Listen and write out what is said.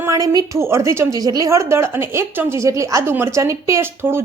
પ્રમાણે મીઠું, અડધી ચમચી જેટલી હળદર અને 1 ચમચી જેટલી આદુ મરચાની પેસ્ટ, થોડું.